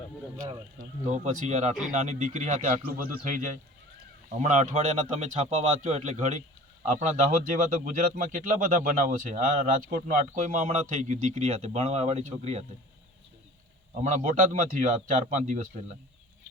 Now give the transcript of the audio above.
તો પછી યાર, આટલી નાની દીકરી હાથે આટલું બધું થઈ જાય. હમણાં અઠવાડિયાના તમે છાપા વાંચો એટલે ઘડીક આપણા દાહોદ જેવા તો ગુજરાતમાં કેટલા બધા બનાવો છે. આ રાજકોટનો આટકોઈમાં હમણાં થઈ ગયું દીકરી હાથે, ભણવાવાળી છોકરી હાથે. હમણાં બોટાદમાં થયું આ 4-5 દિવસ પહેલાં.